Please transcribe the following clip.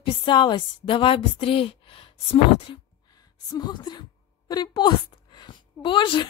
Подписалась. Давай быстрей. Смотрим, смотрим. Репост. Боже.